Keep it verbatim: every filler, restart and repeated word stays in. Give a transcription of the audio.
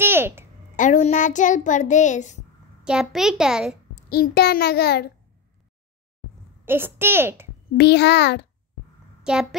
State Arunachal Pradesh. Capital Itanagar. State Bihar. Capital.